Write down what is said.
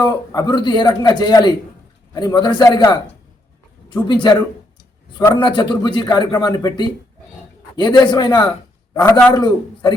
అభివృద్ధి ఏ రకంగా చేయాలి అని మొదటిసారిగా చూపించారు. స్వర్ణ చతుర్భుజి కార్యక్రమాన్ని పెట్టి ఏ దేశమైనా రహదారులు.